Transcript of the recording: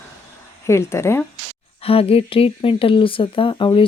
ಹೇಳ್ತಾರೆ. ಹಾಗೆ ಟ್ರೀಟ್ಮೆಂಟಲ್ಲೂ ಸತ ಅವಳಿ.